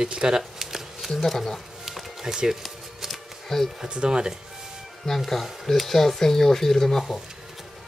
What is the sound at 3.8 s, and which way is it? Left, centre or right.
Speech, right.